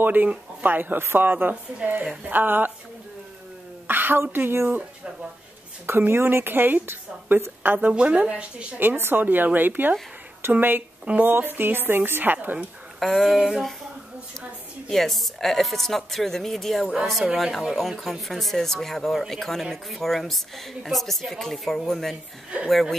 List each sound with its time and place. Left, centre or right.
0.0 s a woman's voice: right
2.2 s a woman's voice: right
3.8 s a sound: right
4.5 s a woman's voice: right
5.9 s a woman's voice: right
7.9 s a woman's voice: right
8.7 s a woman's voice: right
13.0 s speech: centre
14.9 s speech: centre